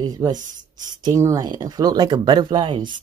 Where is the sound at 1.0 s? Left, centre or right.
Centre.